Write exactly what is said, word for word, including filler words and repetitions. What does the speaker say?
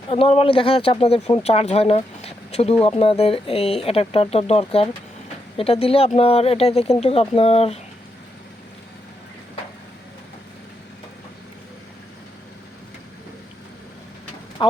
Normally দেখা যাচ্ছে আপনাদের ফোন চার্জ হয় না, শুধু আপনাদের এই অ্যাডাপ্টারটা দরকার। এটা দিলে আপনার এটাতে কিন্তু আপনার।